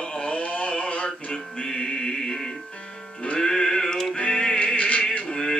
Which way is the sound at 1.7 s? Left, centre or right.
Left.